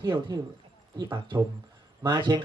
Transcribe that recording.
ที่ยวที่ปากชม มาเชียง